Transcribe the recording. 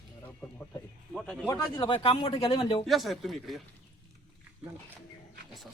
मोठा दिला बाई, काम मोठं केलंय म्हणले. या साहेब, तुम्ही इकडे या.